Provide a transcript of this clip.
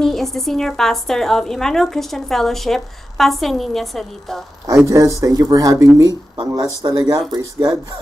Me is the senior pastor of Emmanuel Christian Fellowship, Pastor Nina Solito. Hi Jess, thank you for having me. Pang-last talaga, praise God.